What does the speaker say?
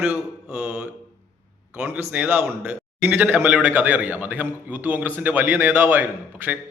ഒരു കോൺഗ്രസ് നേതാവുണ്ട്, ശ്രീനിജൻ MLAയുടെ കഥയറിയാം. അദ്ദേഹം യൂത്ത് കോൺഗ്രസിന്റെ വലിയ നേതാവായിരുന്നു. പക്ഷേ